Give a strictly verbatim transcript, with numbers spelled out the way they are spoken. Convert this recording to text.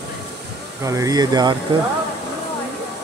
Galerie de artă.